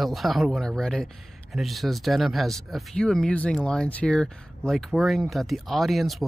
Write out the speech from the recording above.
Out loud when I read it. And it just says Denholm has a few amusing lines here, like worrying that the audience will